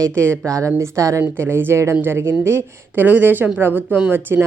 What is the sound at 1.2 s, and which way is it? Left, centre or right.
A woman's voice, right.